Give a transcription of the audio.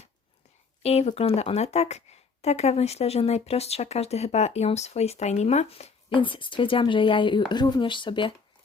I wygląda ona tak. Taka, myślę, że najprostsza, każdy chyba ją w swojej stajni ma, więc stwierdziłam, że ja ją również sobie